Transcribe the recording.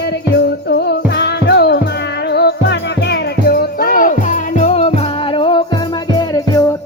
ગયો તો? કાનો મારો કોના ઘેર ગયો તો? કાનો મારો કર્મ ઘેર ગયો.